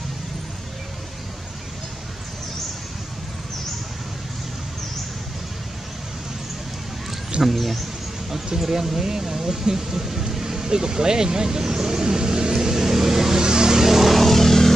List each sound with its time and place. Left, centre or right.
7.4 s a sound: centre
8.5 s speech: centre
10.4 s vehicle: right
14.1 s vehicle: centre